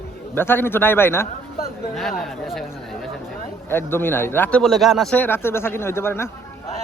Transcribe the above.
বেচা কিনি তো নাই ভাই, না? একদমই নাই। রাতে বলে গান আছে, রাতে বেচা কিনি হইতে পারে না।